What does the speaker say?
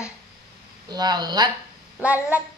Lalat. Lalat.